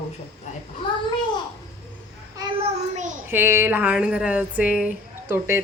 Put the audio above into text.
शकता. हे पहा. हे लहान घराचे तोटे.